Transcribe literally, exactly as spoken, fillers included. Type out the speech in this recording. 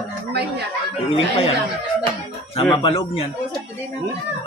Iiling pa yan. Sama pa loob niyan.